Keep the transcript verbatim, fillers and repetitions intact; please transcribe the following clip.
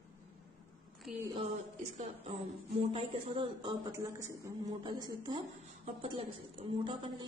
कि इसका मोटाई कैसा होता है और पतला कैसे होता है, मोटा कैसे होता है और पतला कैसे होता है। मोटा करने के लिए।